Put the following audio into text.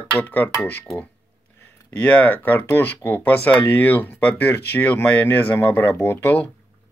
Вот картошку. Я картошку посолил, поперчил, майонезом обработал.